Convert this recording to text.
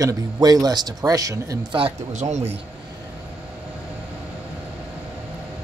Going to be way less depression. In fact, it was only